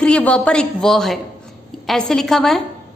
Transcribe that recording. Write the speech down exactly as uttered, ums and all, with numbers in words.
व पर एक व है, ऐसे लिखा हुआ है।